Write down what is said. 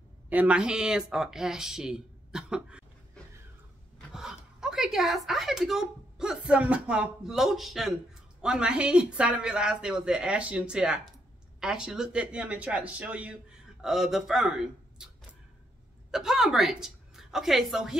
And my hands are ashy. Okay, guys, I had to go put some lotion on my hands. I didn't realize they was that ashy until I actually looked at them and tried to show you the fern, the palm branch. Okay, so here.